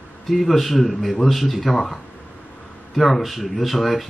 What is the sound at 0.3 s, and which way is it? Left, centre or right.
Speech, centre.